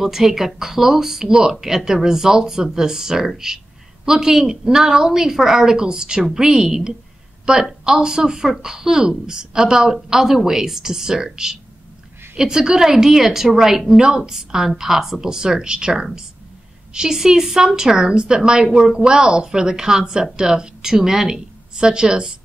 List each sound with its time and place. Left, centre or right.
0.0 s a woman's voice: centre
21.7 s a woman's voice: right